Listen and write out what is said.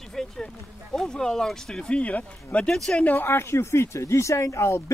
Die vind je overal langs de rivieren. Maar dit zijn nou archeofieten. Die zijn al